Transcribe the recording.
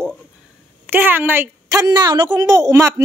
Cái hàng này thân nào nó cũng bụ mập.